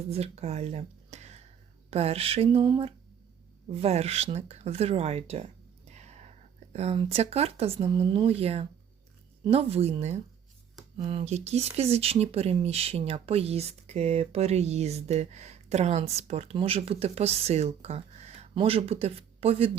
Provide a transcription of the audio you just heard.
Дзеркалля. Перший номер — вершник, The Rider. Ця карта знаменує новини, якісь фізичні переміщення, поїздки, переїзди, транспорт, може бути посилка, може бути повідомлення.